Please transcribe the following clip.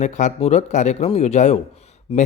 અને ખાતમુહૂર્ત કાર્યક્રમ યોજાયો.